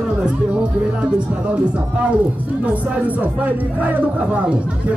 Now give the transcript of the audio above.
Perrão que vem lá do Estadão de São Paulo, não sai do sofá e nem caia do cavalo.